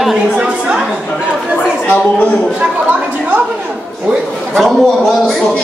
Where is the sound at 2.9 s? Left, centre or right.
Right.